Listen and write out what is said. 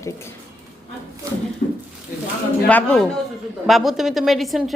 বাবু বাবু তুমি তো মেডিসিন।